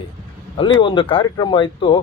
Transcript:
ಅಲ್ಲಿ ಒಂದು ಕಾರ್ಯಕ್ರಮ ಇತ್ತು.